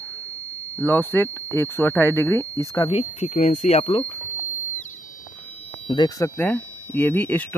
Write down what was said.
Law set 128 degree, इसका भी frequency आप लोग देख सकते हैं, ये भी।